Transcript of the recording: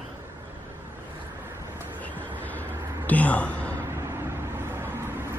Damn.